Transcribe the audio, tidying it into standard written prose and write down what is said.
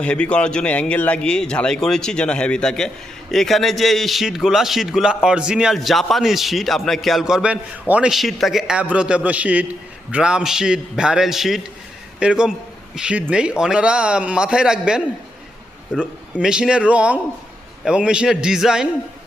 Heavy করার জন্য angle লাগিয়ে ঝালাই করেছি যেন হেভি থাকে। এখানে যে এই শিটগুলা অরিজিনাল জাপানিজ শিট, আপনার খেয়াল করবেন অনেক শিট থাকে অ্যাব্রো তেব্রো sheet, drum sheet, barrel sheet, এরকম শিট নেই। ওনারা মাথায় রাখবেন মেশিনের রং এবং মেশিনের ডিজাইন।